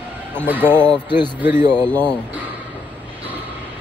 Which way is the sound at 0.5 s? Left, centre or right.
Right.